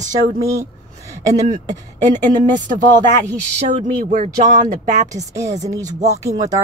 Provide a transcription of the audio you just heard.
Showed me in the midst of all that, he showed me where John the Baptist is, and he's walking with our